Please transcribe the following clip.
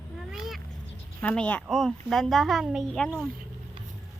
Mamaya. Mamaya. Oh, dandahan. May ano.